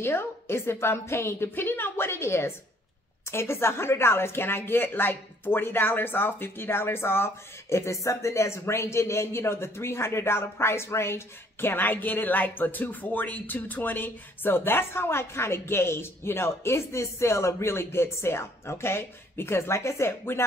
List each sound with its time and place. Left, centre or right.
0.0 s a woman's voice: left